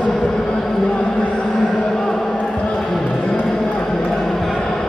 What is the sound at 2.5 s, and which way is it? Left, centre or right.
Basketball bounce, left.